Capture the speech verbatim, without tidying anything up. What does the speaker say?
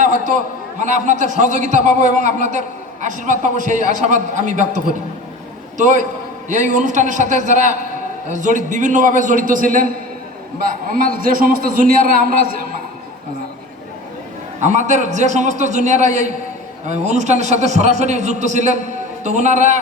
হয়তো মানে আপনাদের সহযোগিতা পাবো এবং আপনাদের আশীর্বাদ পাবো, সেই আশাবাদ আমি ব্যক্ত করি। তো এই অনুষ্ঠানের সাথে যারা জড়িত, বিভিন্নভাবে জড়িত ছিলেন বা আমার যে সমস্ত জুনিয়ররা, আমরা যে- আমাদের যে সমস্ত জুনিয়ররা এই অনুষ্ঠানের সাথে সরাসরি যুক্ত ছিলেন, তো ওনারা।